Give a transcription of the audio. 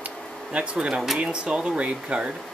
Next, we're going to reinstall the RAID card.